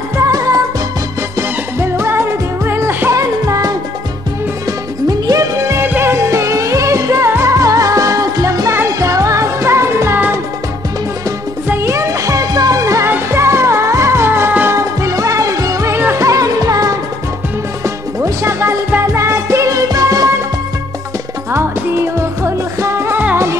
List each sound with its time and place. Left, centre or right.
0.2 s music: right
1.8 s music: right
3.1 s music: right
5.0 s music: right
5.9 s music: right
6.1 s music: right
11.8 s music: right
17.8 s music: right
21.5 s music: right